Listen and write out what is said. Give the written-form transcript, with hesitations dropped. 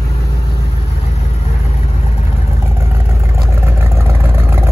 (no speech)